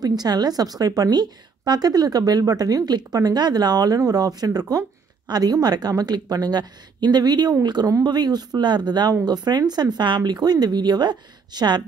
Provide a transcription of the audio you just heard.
Pink சேனலை subscribe பண்ணி பக்கத்தில் இருக்க பெல் பட்டனையும் கிளிக் பண்ணுங்கள். அதில் ஆல்னு ஒரு ஆப்ஷன் இருக்கும், அதையும் மறக்காமல் கிளிக் பண்ணுங்கள். இந்த வீடியோ உங்களுக்கு ரொம்பவே யூஸ்ஃபுல்லாக இருந்ததா உங்கள் ஃப்ரெண்ட்ஸ் அண்ட் ஃபேமிலிக்கும் இந்த வீடியோவை ஷேர்.